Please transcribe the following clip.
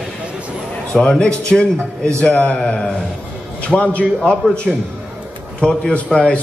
So our next tune is a Chuanju opera tune, taught to us by